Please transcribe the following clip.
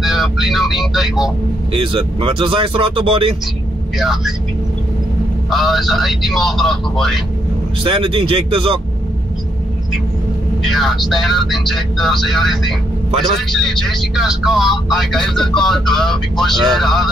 The plenum intake op. Is it? Maar wat is hy throttle body? Ja. Is 'n 80 mil throttle body. Standard injectors ook. Yeah, standard injectors, everything. It's actually Jessica's car. I gave the car to her because she had other